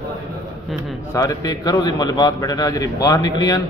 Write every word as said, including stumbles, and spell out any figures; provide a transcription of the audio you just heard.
सारे ते करो दी मालूमात बैठे अज बाहर निकलियां।